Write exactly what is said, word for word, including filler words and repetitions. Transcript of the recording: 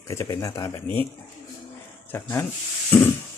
ก็จะเป็นหน้าตาแบบนี้ จากนั้น